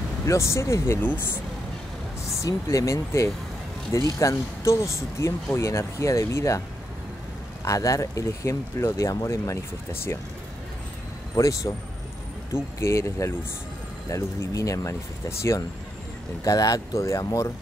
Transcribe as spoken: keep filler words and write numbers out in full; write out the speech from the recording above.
Los seres de luz simplemente dedican todo su tiempo y energía de vida a dar el ejemplo de amor en manifestación. Por eso, tú que eres la luz, la luz divina en manifestación, en cada acto de amor.